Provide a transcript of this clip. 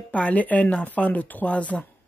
Parler un enfant de 3 ans.